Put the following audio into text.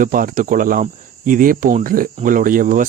பார்த்து கொள்ளலாம். இதே போன்று உங்களுடைய விவசாய